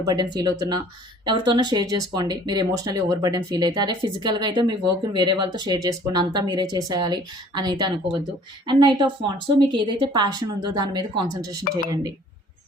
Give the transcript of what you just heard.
Burden feel అవుతున్నా ఎవరితోనా share చేసుకోండి. మీరు emotionally over burden feel అయితే, అదే ఫిజికల్గా అయితే మీ వర్క్ని వేరే వాళ్ళతో షేర్ చేసుకోండి. అంతా మీరే చేసేయాలి అని అయితే అనుకోవద్దు. And knight of wands, మీకు ఏదైతే ప్యాషన్ ఉందో దాని మీద కాన్సన్ట్రేషన్ చేయండి.